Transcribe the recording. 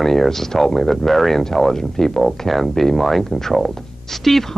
Years has told me that very intelligent people can be mind controlled. Steve.